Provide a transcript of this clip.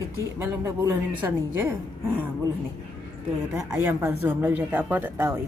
Kecil malam dah buluh ni besar ni je. Ha, buluh ni. Tu kata ayam pansuh, Melayu cakap apa tak tahu.